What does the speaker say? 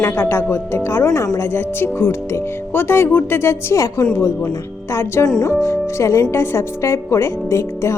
কেনাকাটা করতে, কারণ আমরা যাচ্ছি ঘুরতে। কোথায় ঘুরতে যাচ্ছি এখন বলবো না, তার জন্য চ্যানেলটা সাবস্ক্রাইব করে দেখতে হবে।